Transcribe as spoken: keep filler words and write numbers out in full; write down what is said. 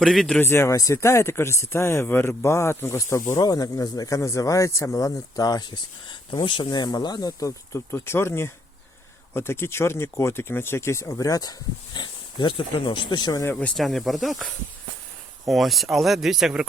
Привіт, друзі, я вас вітаю. Також вітає верба тонкостовбурова, яка називається Меланотахіс. Тому що в неї мелано, тобто чорні, отакі чорні котики, наче якийсь обряд жертвоприношення. Тут ще в мене весняний бардак. Ось, але дивіться, як прикольно.